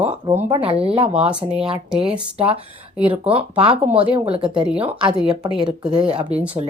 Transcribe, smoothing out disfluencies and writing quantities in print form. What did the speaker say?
ரொம்ப நல்லா வாசனையாக டேஸ்ட்டாக இருக்கும். பார்க்கும்போதே உங்களுக்கு தெரியும் அது எப்படி இருக்குது அப்படின்னு சொல்லி.